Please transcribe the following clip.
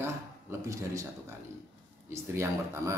Lebih dari satu kali. Istri yang pertama.